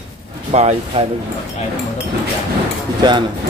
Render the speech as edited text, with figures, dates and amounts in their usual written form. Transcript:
បាយថែម ឆ្អែតមើលទៅពីរចាន ពីរចាន។